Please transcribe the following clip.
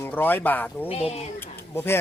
100 บาทโอ้บ่ แม่นค่ะ บ่แพ